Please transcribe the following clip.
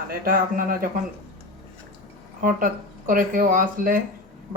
আর এটা আপনারা যখন হঠাৎ করে কেউ আসলে।